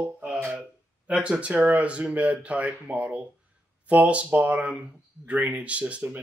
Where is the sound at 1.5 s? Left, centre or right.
Right.